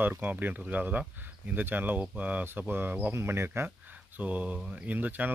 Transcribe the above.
இருக்கும் அப்படின்றதுக்காக தான் இந்த சேனலை ஓப்பன் பண்ணியிருக்கேன். ஸோ இந்த சேனல்.